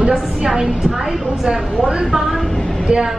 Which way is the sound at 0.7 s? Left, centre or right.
Centre.